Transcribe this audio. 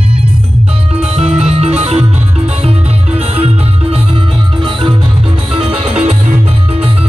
(no speech)